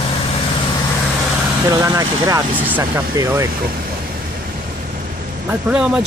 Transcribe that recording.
Te lo danno anche gratis il sacco a pelo, ecco. Ma il problema maggiore